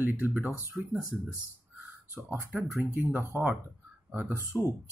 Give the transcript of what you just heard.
Little bit of sweetness in this. So after drinking the soup,